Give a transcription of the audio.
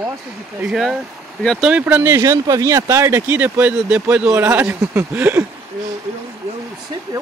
Eu já tô me planejando pra vir à tarde aqui, depois do horário. Eu sempre, eu